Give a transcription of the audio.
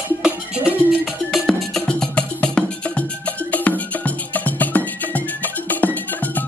(no speech)